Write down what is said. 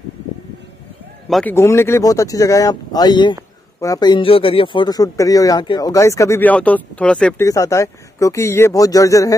बाकी घूमने के लिए बहुत अच्छी जगह है, आप आइए और यहाँ पे एंजॉय करिए, फोटो शूट करिए। और यहाँ के और गाइस कभी भी आओ तो थोड़ा सेफ्टी के साथ आए, क्योंकि ये बहुत जर्जर है।